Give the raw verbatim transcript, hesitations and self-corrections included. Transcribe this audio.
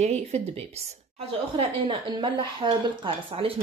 في الدبابس. حاجة أخرى أنا نملح بالقارص. علاش؟